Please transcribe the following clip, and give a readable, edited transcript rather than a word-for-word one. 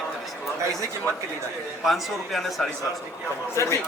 પ્રાઇસની કિંમત કેટલી રાખી? 500 રૂપિયા અને 750.